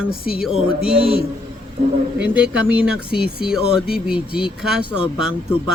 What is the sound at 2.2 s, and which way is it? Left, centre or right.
A man's voice, centre.